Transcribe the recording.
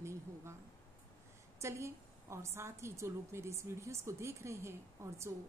नहीं होगा। चलिए, और साथ ही जो लोग मेरे इस वीडियोस को देख रहे हैं और जो